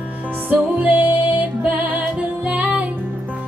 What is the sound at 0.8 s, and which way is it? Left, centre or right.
Music, right.